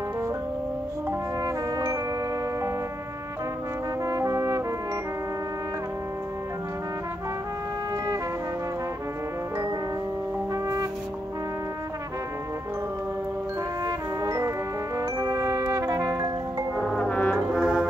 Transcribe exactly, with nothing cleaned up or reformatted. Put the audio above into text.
(no speech)